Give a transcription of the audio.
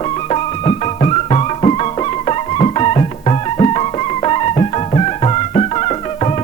(no speech)